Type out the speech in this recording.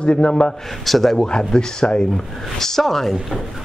Number, so they will have the same sign.